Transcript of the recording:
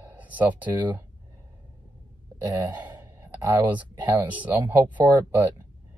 Self 2. I was having some hope for it, but